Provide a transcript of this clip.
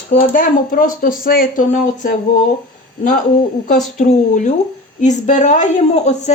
Кладемо просто сито на оце у каструлю і збираємо оце.